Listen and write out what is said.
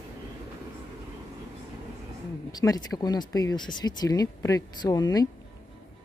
Смотрите, какой у нас появился светильник проекционный.